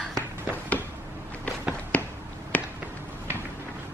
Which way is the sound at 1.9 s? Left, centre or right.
Centre.